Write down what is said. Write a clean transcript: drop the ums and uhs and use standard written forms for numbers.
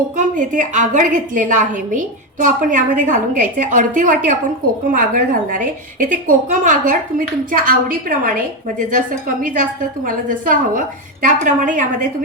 कोकम येथे आगळ घेतलेला आहे मी, तो आपण यामध्ये घालून घ्यायचा आहे. अर्धी वाटी आपण कोकम आगळ घालणार आहे. येथे कोकम आगळ तुम्ही तुमच्या आवडीप्रमाणे, म्हणजे जसं कमी जास्त तुम्हाला जसं हवं त्याप्रमाणे यामध्ये तुम्ही.